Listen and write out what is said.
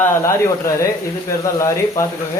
Lorry ஓட்டுறாரு. இது பேர் தான் லாரி, பார்த்துக்கோங்க.